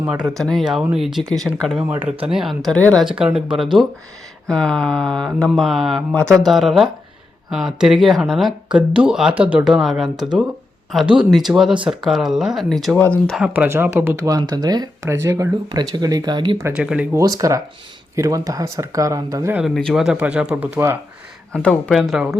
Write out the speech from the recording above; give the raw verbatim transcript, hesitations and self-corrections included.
ಮಾಡಿರ್ತಾನೆ, ಯಾವನು ಎಜುಕೇಷನ್ ಕಡಿಮೆ ಮಾಡಿರ್ತಾನೆ, ಅಂಥವರೇ ರಾಜಕಾರಣಕ್ಕೆ ಬರೋದು. ನಮ್ಮ ಮತದಾರರ ತೆರಿಗೆ ಹಣನ ಕದ್ದು ಆತ ದೊಡ್ಡವನಾಗೋಂಥದ್ದು, ಅದು ನಿಜವಾದ ಸರ್ಕಾರ ಅಲ್ಲ. ನಿಜವಾದಂತಹ ಪ್ರಜಾಪ್ರಭುತ್ವ ಅಂತಂದರೆ ಪ್ರಜೆಗಳು ಪ್ರಜೆಗಳಿಗಾಗಿ ಪ್ರಜೆಗಳಿಗೋಸ್ಕರ ಇರುವಂತಹ ಸರ್ಕಾರ ಅಂತಂದರೆ ಅದು ನಿಜವಾದ ಪ್ರಜಾಪ್ರಭುತ್ವ ಅಂತ ಉಪೇಂದ್ರ ಅವರು.